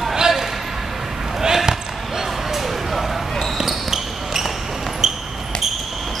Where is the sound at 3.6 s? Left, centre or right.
Centre.